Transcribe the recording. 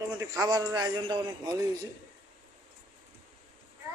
মোটামুটি খাবারের আয়োজনটা অনেক ভালোই হয়েছে।